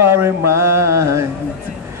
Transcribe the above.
Might.